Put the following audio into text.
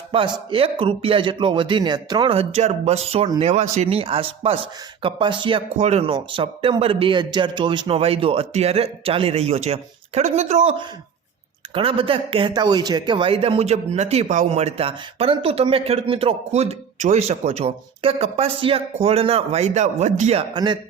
આસપાસ 1 રૂપિયા જેટલો વધીને 3289ની આસપાસ કપાસિયા ખોળનો સપ્ટેમ્બર 2024નો વાયદો અત્યારે ચાલી રહ્યો છે. ખેડૂત મિત્રો, ઘણા બધા કહેતા હોય છે કે વાયદા મુજબ નથી ભાવ મળતા, પરંતુ તમે ખેડૂત મિત્રો ખુદ જોઈ શકો છો કે કપાસિયા ખોળના વાયદા વધ્યા અને